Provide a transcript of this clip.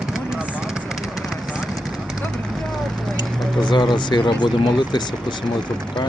Так, а зараз Іра буде молитися, після молитви.